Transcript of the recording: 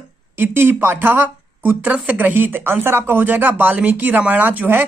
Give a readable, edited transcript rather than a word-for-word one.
इति पाठः कुत्रस्य गृहीत? आंसर आपका हो जाएगा वाल्मीकि रामायणात् जो है।